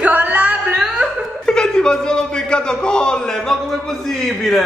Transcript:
Colla blu. Ragazzi, ma sono beccato colle, ma com'è possibile?